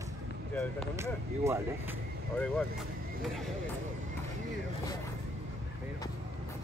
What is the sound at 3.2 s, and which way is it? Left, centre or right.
Speech, centre.